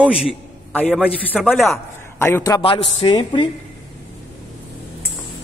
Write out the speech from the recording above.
Longe, aí é mais difícil trabalhar. Aí eu trabalho sempre.